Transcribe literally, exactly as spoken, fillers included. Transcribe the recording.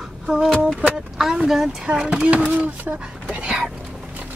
Oh, but I'm gonna tell you. So there they are.